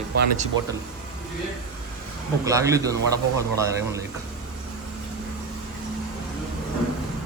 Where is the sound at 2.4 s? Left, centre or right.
Centre.